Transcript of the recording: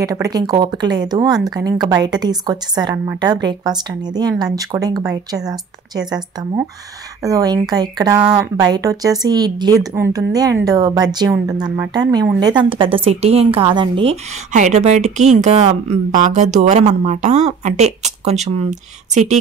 అయ్యేటప్పటికి ఇంక ఓపిక లేదు, అందుకని ఇంకా బయట తీసుకొచ్చేసారనమాట బ్రేక్ఫాస్ట్ అనేది. అండ్ లంచ్ కూడా ఇంకా బయట చేసేస్తాము. సో ఇంకా ఇక్కడ బయట వచ్చేసి ఇడ్లీ ఉంటుంది అండ్ బజ్జీ ఉంటుంది అనమాట. మేము ఉండేది అంత పెద్ద సిటీ ఏం కాదండి, హైదరాబాద్కి ఇంకా బాగా దూరం అనమాట. అంటే కొంచెం సిటీ.